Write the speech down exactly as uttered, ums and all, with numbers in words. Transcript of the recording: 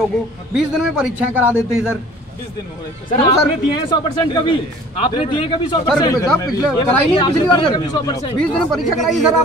को बीस दिन में परीक्षाएं करा देते हैं सर। बीस दिन हो रही सर, आपने दिए हैं सौ परसेंट कभी? आपने दिए कभी सौ परसेंट? सर पिछले कराई नहीं पिछली बार सर, बीस दिन में परीक्षा कराई सर।